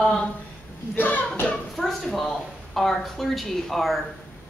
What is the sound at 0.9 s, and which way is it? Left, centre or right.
Speech, left.